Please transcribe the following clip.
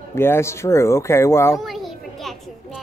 Yeah, it's true. Okay, well. When he forgets his